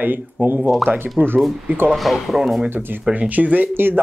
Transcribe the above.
Aí, vamos voltar aqui pro jogo e colocar o cronômetro aqui pra gente ver e dar